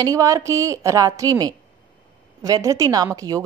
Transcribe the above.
शनिवार की रात्रि में वैधृति नामक योग।